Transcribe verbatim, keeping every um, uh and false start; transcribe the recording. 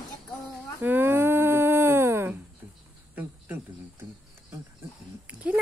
Hmm.